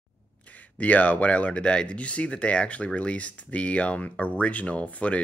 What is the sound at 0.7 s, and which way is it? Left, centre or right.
Speech, left.